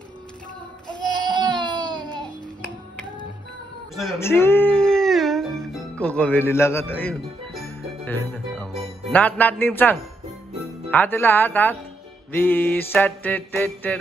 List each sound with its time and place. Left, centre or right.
1.3 s baby cry: centre
3.9 s music: centre